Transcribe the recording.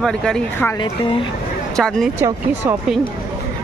Burger ही खा लेते हैं। चांदनी चौक की शॉपिंग।